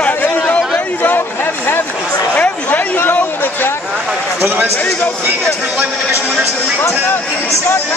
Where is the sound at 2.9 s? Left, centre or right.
Left.